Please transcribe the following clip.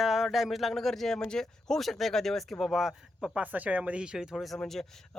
Damage लागणं गरजे म्हणजे होऊ शकतं एका दिवस की बाबा 5-6 शेळ्यामध्ये ही शेळी थोडंसं म्हणजे.